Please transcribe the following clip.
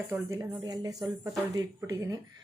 ತೊಳೆದಿಲ್ಲ ನೋಡಿ, ಅಲ್ಲೇ ಸ್ವಲ್ಪ ತೊಳೆದು ಇಟ್ಬಿಟ್ಟಿದ್ದೀನಿ.